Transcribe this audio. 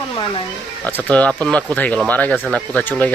মা নাই। আচ্ছা, তো আপন মা কোথায় গেল? মারা গেছে না কোথায় চলে?